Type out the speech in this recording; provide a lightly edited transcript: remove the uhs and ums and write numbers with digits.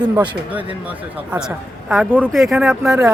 দিন বসে? 2 দিন বসে সপ্তাহে। আচ্ছা, গরুকে এখানে আপনার